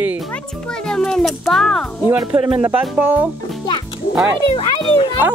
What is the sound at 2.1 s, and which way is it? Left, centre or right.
Speech, centre.